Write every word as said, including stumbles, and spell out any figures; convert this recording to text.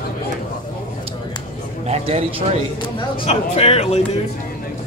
Mac Daddy Trey. Apparently, dude.